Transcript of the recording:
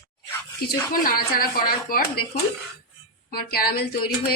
কিছুক্ষণ নাড়াচাড়া করার পর দেখুন আমার ক্যারামেল তৈরি হয়ে।